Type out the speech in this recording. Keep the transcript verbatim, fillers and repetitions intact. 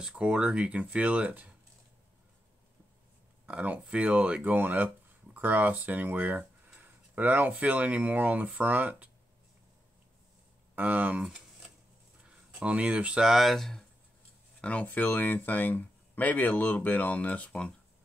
This quarter, you can feel it. I don't feel it going up across anywhere, but I don't feel any more on the front. Um, on either side, I don't feel anything. Maybe a little bit on this one.